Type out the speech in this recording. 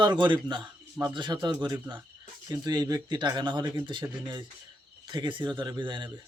আর গরিব না, মাদ্রাসা তো আর গরিব না, কিন্তু এই ব্যক্তি টাকা না হলে কিন্তু সে দুনিয়ায় থেকে চিরতরে বিদায় নেবে।